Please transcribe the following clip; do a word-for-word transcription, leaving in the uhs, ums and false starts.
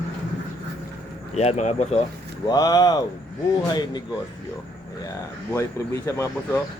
Yan mga boss, oh. Wow! Buhay negosyo. Ayan, buhay probinsya mga boss, oh.